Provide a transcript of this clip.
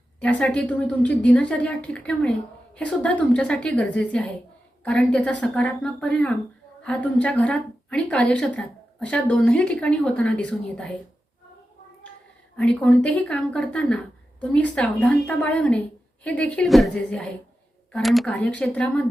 त्यासाठी तुम्ही तुमची दिनचर्या ठीक ठेवणे हे सुद्धा तुमच्यासाठी गरजेचे आहे, कारण त्याचा सकारात्मक परिणाम हा तुमच्या घरात आणि कार्यक्षेत्रात अशा दोन्ही ठिकाणी होताना दिसून येत आहे. आणि कोणतेही काम करताना तुम्ही सावधानता बाळगणे हे देखील गरजेचे आहे, कारण कार्यक्षेत्रामध्ये.